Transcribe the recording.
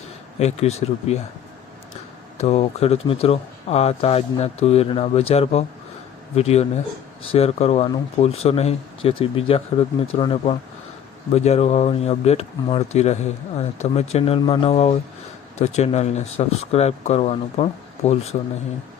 21 રૂપિયા. તો ખેડૂત મિત્રો, આ હતા આજના તુવેરના બજાર ભાવ. વિડીયોને શેર કરવાનું ભૂલશો નહીં, જેથી બીજા ખેડૂત મિત્રોને પણ બજાર ભાવની અપડેટ મળતી રહે. અને તમે ચેનલમાં નવા હોય તો ચેનલને સબસ્ક્રાઈબ કરવાનું પણ ભૂલશો નહીં.